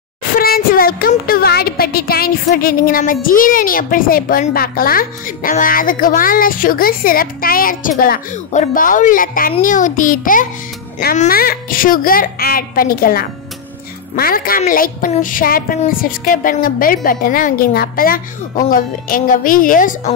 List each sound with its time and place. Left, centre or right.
0.4 s speech: left